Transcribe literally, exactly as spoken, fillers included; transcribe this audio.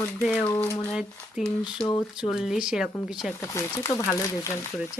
মধ্যে ও মনে হয় তিনশো চল্লিশ এরকম কিছু একটা পেয়েছে, তো ভালো রেজাল্ট করেছে।